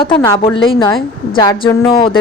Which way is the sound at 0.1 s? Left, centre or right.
Centre.